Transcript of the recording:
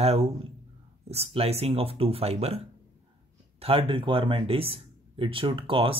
Have splicing of two fiber. Third requirement is it should cause